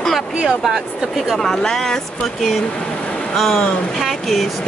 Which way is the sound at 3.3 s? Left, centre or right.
Centre.